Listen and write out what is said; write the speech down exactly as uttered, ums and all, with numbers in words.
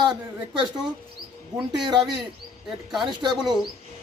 Request, Gunti Ravi constable.